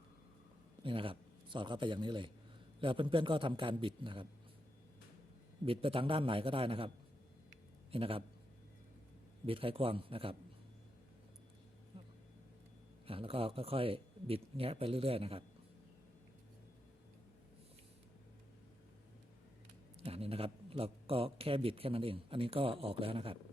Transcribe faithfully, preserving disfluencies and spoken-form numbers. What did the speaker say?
นี่นะครับ สอดเข้าไปอย่างนี้เลย แล้วเพื่อนๆก็ทำการบิดนะครับ บิดไปทางด้านไหนก็ได้นะครับ นี่นะครับ บิดไขควงนะครับ แล้วก็ค่อยๆบิดแงะไปเรื่อยๆนะครับ อ่านี่นะครับ เราก็แค่บิดแค่นั้นเอง อันนี้ก็ออกแล้วนะครับ